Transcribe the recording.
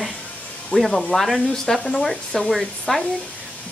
We have a lot of new stuff in the works, so we're excited.